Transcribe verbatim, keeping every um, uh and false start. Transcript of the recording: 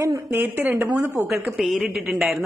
ഞാൻ നേരത്തെ രണ്ട് മൂന്ന് പൂക്കൾക്ക് പേരിട്ടിട്ടുണ്ടായിരുന്നു.